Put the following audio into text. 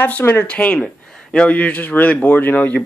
Have some entertainment. You know, you're just really bored, you know, you're